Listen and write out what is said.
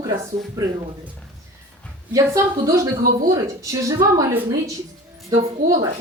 Красу природи. Як сам художник говорить, що жива мальовничість довкола.